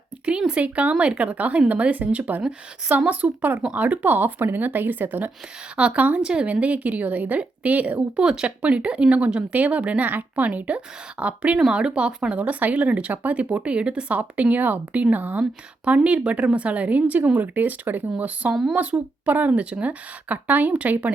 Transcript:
Cream சேர்க்காம இருக்கிறதுக்காக இந்த மாதிரி செஞ்சு பாருங்க. செம சூப்பரா இருக்கும். அடுப்ப ஆஃப் பண்ணிடுங்க தயிர் சேர்த்தோனே. காஞ்ச வெந்தயக்கீரையோட இதழ் உப்பு செக் பண்ணிட்டு, இன்னும் கொஞ்சம் தேவை அப்படின்னா ஆட் பண்ணிட்டு, அப்படியே நம்ம அடுப்பு ஆஃப் பண்ணதோட சைடுல 2 சப்பாத்தி போட்டு எடுத்து சாப்பிட்டீங்க அப்படின்னா, பன்னீர் பட்டர் மசாலா ரேஞ்சுக்கு உங்களுக்கு டேஸ்ட் கிடைக்குங்க. செம்ம சூப்பரா இருந்துச்சுங்க. கட்டாயம் ட்ரை பண்ணி.